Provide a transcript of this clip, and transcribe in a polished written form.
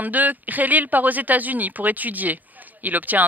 Khelil part aux États-Unis pour étudier. Il obtient un